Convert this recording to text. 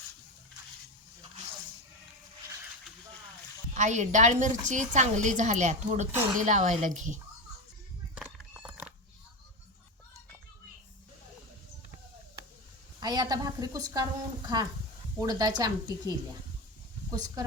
आई, डाळ मिरची चांगली झाल्या, थोडं तोंडी लावायला घे. आई, आता भाकरी कुस्करून खा, उडदाची आमटी केल्या कुस्कर.